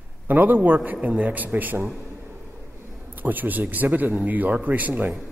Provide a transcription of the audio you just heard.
Another work in the exhibition, which was exhibited in New York recently,